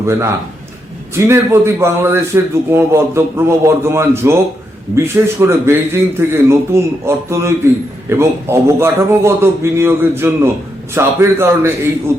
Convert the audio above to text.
না। চীনের প্রতি বাংলাদেশের ক্রমবর্ধমান ঝোঁক, বিশেষ করে বেইজিং থেকে নতুন অর্থনৈতিক এবং অবকাঠামোগত বিনিয়োগের জন্য চাপের কারণে এই।